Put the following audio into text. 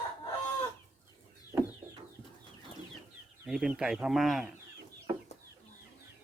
นี่เป็นไก่พม่า